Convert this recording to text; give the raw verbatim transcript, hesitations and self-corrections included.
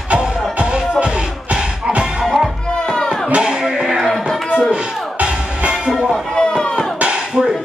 All that balls to me. Uh-huh, uh-huh. One, two, two, one, three.